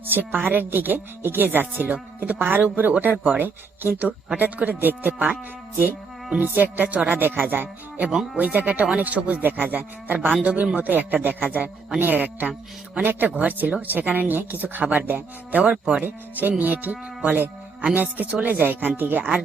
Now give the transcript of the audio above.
সে পাহাড়ের দিকে এগিয়ে যাচ্ছিল, কিন্তু পাহাড়ের উপরে ওঠার পরে কিন্তু হঠাৎ করে দেখতে পায় যে নিচে একটা চড়া দেখা যায় এবং ওই জায়গাটা অনেক সবুজ দেখা যায়। তার বান্ধবীর মতো একটা দেখা যায়। অনেকটা ঘর ছিল, সেখানে নিয়ে কিছু খাবার দেয়। দেওয়ার পরে সেই মেয়েটি বলে, আমি আজকে চলে যাই এখান থেকে আর।